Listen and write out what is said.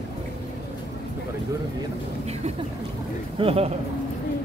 だからいろいろ見えなくなる。